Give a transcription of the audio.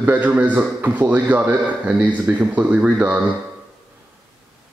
The bedroom is completely gutted and needs to be completely redone.